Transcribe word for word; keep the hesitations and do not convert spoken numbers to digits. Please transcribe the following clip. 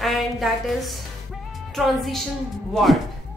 And that is Transition Warp.